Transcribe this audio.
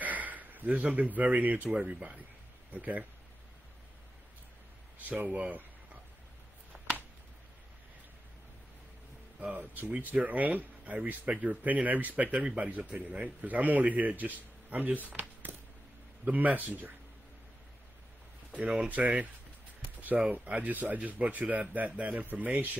This is something very new to everybody, okay? So, to each their own. I respect your opinion. I respect everybody's opinion, right? Because I'm only here I'm just the messenger. You know what I'm saying? So I just brought you that information.